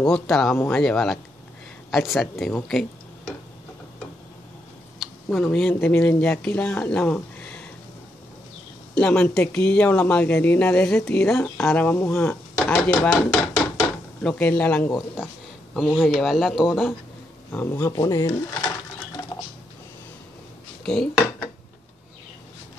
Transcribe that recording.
Langosta la vamos a llevar al sartén, ¿ok? Bueno, mi gente, miren ya aquí la mantequilla o la margarina derretida. Ahora vamos a llevar lo que es la langosta. Vamos a llevarla toda. La vamos a poner, ¿ok?